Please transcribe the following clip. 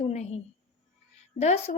નહીં. 10.